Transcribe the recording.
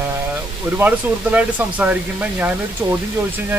ഒരുപാട് സുഹൃത്തുക്കളായിട്ട് സംസാരിക്കുമ്പോൾ ഞാനൊരു ചോദ്യം ചോദിച്ചു കഴിഞ്ഞാൽ.